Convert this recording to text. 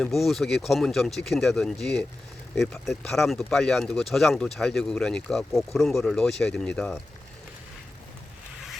무부속이 검은 점 찍힌다든지 바람도 빨리 안 들고 저장도 잘 되고 그러니까 꼭 그런 거를 넣으셔야 됩니다.